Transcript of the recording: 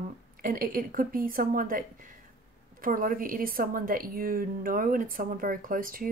And it could be someone that, for a lot of you, it is someone that you know and it's someone very close to you.